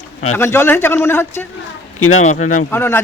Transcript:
এখন জল এসেছে এখন মনে হচ্ছে। কি নাম আপনার? নাম কি? আমরা।